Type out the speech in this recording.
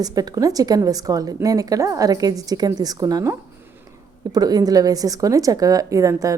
పెట్టుకున్న చికెన్ వేసుకోవాలి. నేను ఇక్కడ అర కేజీ చికెన్ తీసుకున్నాను. ఇప్పుడు ఇందులో వేసేసుకొని చక్కగా ఇదంతా.